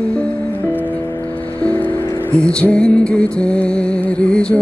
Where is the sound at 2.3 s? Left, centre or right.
Centre.